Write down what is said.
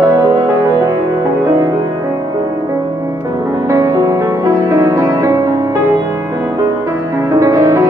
(no speech)